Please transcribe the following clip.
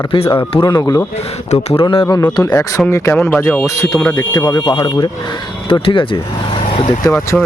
Piece পুরোনোগুলো। তো পুরোনো এবং নতুন একসঙ্গে কেমন বাজে অবশ্যই তোমরা দেখতে পাবে পাহাড়পুরে। তো ঠিক আছে, তো দেখতে পাচ্ছ।